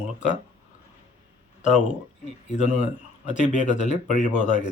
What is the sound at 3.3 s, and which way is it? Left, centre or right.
Speech, left.